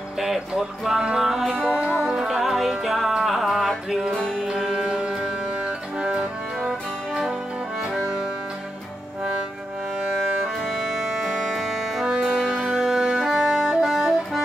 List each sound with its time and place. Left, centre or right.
0.2 s music: centre
4.6 s music: centre
8.0 s music: centre
11.2 s music: centre